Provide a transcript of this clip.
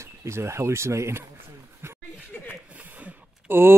He's hallucinating. Oh.